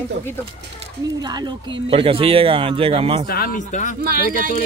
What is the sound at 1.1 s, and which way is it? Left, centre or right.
Speech, centre.